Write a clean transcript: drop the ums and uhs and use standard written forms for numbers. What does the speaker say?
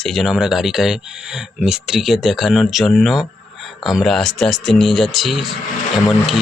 সেই জন্য আমরা গাড়িকে মিস্ত্রিকে দেখানোর জন্য আমরা আস্তে আস্তে নিয়ে যাচ্ছি। এমনকি।